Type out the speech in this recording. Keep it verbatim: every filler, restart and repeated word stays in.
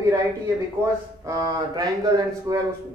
Right ही है because triangle and square.